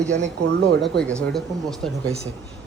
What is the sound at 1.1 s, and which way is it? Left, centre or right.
Speech, centre.